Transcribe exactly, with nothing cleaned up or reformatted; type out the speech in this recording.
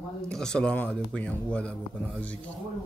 Assalamu alaikum yan uwa da abokan arziki.